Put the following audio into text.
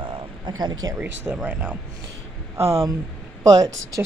I kind of can't reach them right now. But just